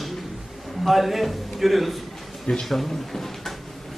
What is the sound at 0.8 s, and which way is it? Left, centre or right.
A man's voice, centre.